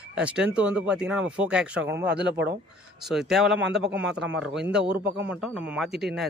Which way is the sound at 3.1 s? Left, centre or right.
Centre.